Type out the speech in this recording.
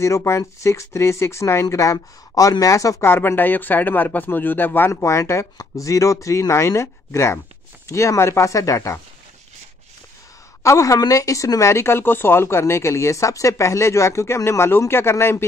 0.6369 ग्राम और mass of carbon dioxide हमारे पास मौजूद है 1.039 ग्राम। ये हमारे पास है डाटा। अब हमने इस न्यूमेरिकल को सॉल्व करने के लिए सबसे पहले जो है, क्योंकि हमने मालूम क्या करना है,